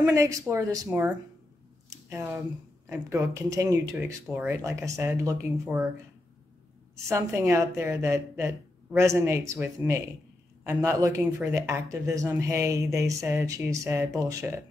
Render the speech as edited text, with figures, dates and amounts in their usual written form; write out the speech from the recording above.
I'm going to explore this more. I'm going to continue to explore it. Like I said, looking for something out there that resonates with me. I'm not looking for the activism, hey, they said, she said, bullshit.